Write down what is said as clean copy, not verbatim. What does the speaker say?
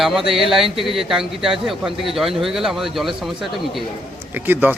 আমাদের এই লাইন থেকে যে ট্যাঙ্কিটা আছে ওখান থেকে জয়েন হয়ে গেলে আমাদের জলের সমস্যাটা মিটে যাবে। কি 10